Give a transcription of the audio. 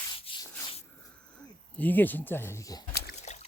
이게 진짜야, 이게.